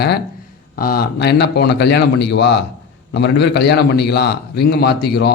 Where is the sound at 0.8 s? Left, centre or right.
Left.